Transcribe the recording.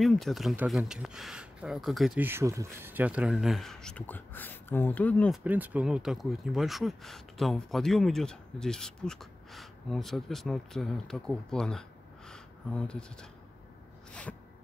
Театр на Таганке, какая-то еще тут театральная штука. Вот, ну, в принципе, он вот такой вот небольшой. Туда он в подъем идет, здесь в спуск. Вот, соответственно, вот такого плана. Вот этот.